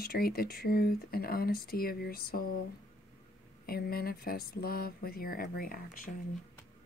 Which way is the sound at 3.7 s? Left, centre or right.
Left.